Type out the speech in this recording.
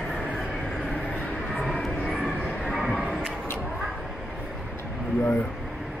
ཡ་ཡ།